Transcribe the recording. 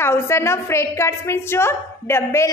Thousand of freight carts means जो डब्बे।